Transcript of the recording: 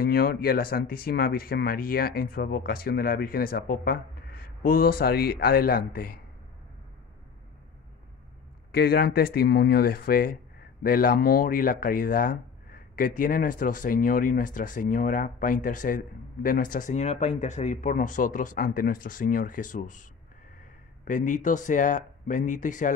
Señor y a la Santísima Virgen María en su advocación de la Virgen de Zapopan, pudo salir adelante. Qué gran testimonio de fe, del amor y la caridad que tiene nuestro Señor y Nuestra Señora para interceder por nosotros ante nuestro Señor Jesús. Bendito y sea.